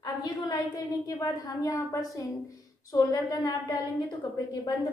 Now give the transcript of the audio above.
अब ये गोलाई करने के बाद हम यहाँ पर शोल्डर का नाप डालेंगे। तो कपड़े के बंद।